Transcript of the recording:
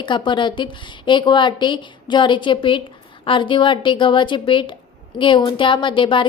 एका परातीत एक वाटी ज्वारीचे पीठ, अर्धी वाटी गव्हाचे पीठ घेऊन त्यामध्ये बारीक.